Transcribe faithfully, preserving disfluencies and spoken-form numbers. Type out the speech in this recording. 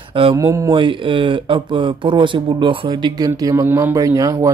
Moom mooy ab procès bu dox digganteem ak Mame Mbaye Niang.